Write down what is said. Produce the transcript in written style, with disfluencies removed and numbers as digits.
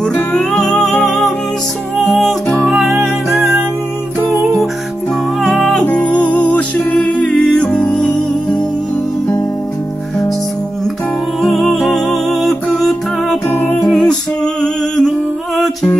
구름 속 달님도 나오시고 성도 끝에 봉숭아.